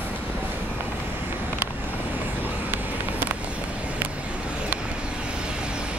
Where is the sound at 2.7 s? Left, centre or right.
Right.